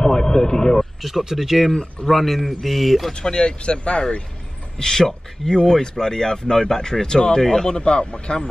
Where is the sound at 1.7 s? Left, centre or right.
Centre.